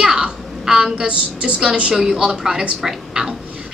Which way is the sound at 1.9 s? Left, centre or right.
Centre.